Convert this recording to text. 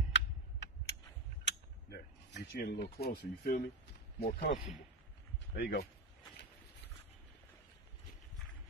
There. Get you in a little closer, you feel me? More comfortable. There you go.